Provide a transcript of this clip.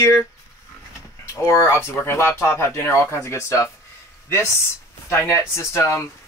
Here, or obviously working on a laptop, have dinner, all kinds of good stuff. This dinette system.